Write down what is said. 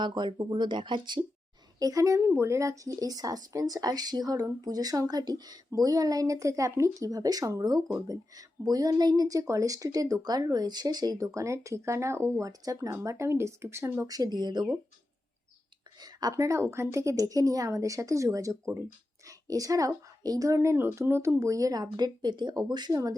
গল্পগুলো দেখাচ্ছি। এখানে আমি বলে রাখি, এই সাসপেন্স আর শিহরণ পুজো সংখ্যাটি বই অনলাইনের থেকে আপনি কিভাবে সংগ্রহ করবেন। বই অনলাইনের যে কলেজ স্ট্রিটের দোকান রয়েছে, সেই দোকানের ঠিকানা ও হোয়াটসঅ্যাপ নাম্বারটা আমি ডিসক্রিপশান বক্সে দিয়ে দেবো। আপনারা ওখান থেকে দেখে নিয়ে আমাদের সাথে যোগাযোগ করুন। এছাড়াও এই ধরনের নতুন নতুন বইয়ের আপডেট পেতে অবশ্যই আমাদের।